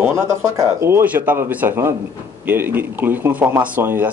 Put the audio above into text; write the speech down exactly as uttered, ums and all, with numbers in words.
Dona da sua casa. Hoje eu estava observando, inclusive com informações.